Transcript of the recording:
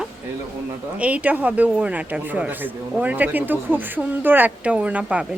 এই হলো ওড়নাটা। এইটা হবে ওড়নাটা ভিউয়ার্স। ওড়নাটা দেখাই দে, ওড়নাটা না দেখলে ওড়নাটা কিন্তু খুব বুঝবে না। সুন্দর একটা ওড়না পাবেন।